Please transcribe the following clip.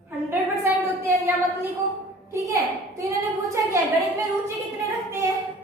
100% होते हैं या मतली को, ठीक है। तो इन्होंने पूछा क्या है, गणित में रुचि कितने रखते हैं?